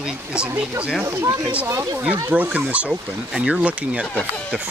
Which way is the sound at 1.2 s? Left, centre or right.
Right.